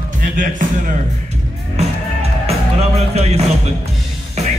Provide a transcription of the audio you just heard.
And ex-sinner. But I'm going to tell you something.